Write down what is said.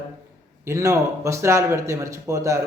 ఎన్నో వస్త్రాలు పెడితే మర్చిపోతారు.